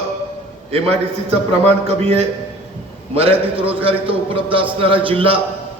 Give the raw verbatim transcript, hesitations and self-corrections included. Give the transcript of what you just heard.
M I D सीचं प्रमाण कमी आहे, मर्यादित रोजगार इथं उपलब्ध असणारा जिल्हा.